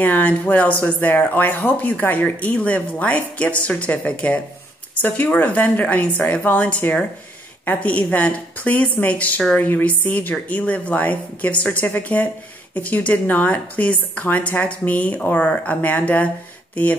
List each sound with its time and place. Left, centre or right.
0.0 s speech: centre